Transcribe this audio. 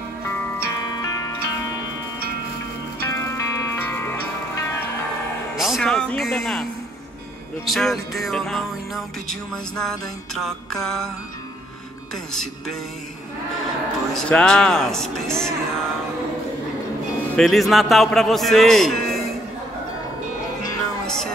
Dá um tchauzinho, Bená. Já lhe deu a mão e não pediu mais nada em troca. Pense bem, pois é um dia especial. Feliz Natal pra vocês.